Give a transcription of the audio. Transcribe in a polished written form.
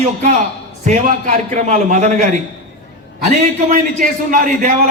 యొక్క సేవా కార్యక్రమాలు మదన్ గారి అనేకమైన చేస్తున్నారు ఈ దేవాలయం.